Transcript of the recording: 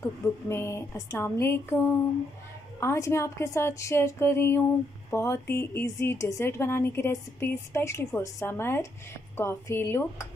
Cookbook में अस्सलाम वालेकुम। आज मैं आपके साथ शेयर कर रही हूँ बहुत ही इजी डेजर्ट बनाने की recipe, specially for summer coffee look.